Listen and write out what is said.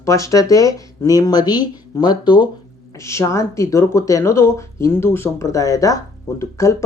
ಸ್ಪಷ್ಟತೆ, ನೆಮ್ಮದಿ ಮತ್ತು ಶಾಂತಿ ದೊರಕುತ್ತೆ ಅನ್ನೋದು ಹಿಂದೂ ಸಂಪ್ರದಾಯದ ಒಂದು ಕಲ್ಪನೆ.